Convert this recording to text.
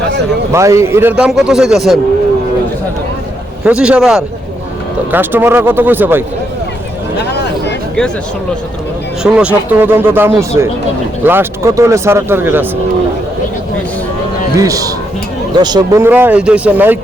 ভাই, এটার দাম কত চাইতেছেন? 25,000। কাস্টমাররা কত কইছে ভাই? 16-17 পর্যন্ত দাম উঠছে। লাস্ট কত হলে সারার টার্গেট আছে? 20। দর্শক বন্ধুরা, এই যে হচ্ছে নাইক।